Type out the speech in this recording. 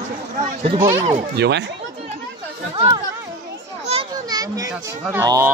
有吗？哦。